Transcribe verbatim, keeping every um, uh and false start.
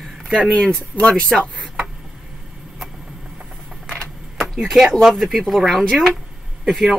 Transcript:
That means love yourself. You can't love the people around you if you don't.